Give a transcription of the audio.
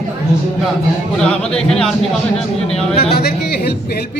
না, ওটা আমাদের এখানে আর্থিকভাবে সেরকম কিছু নেওয়া হয় না। তাদেরকে হেল্পিং।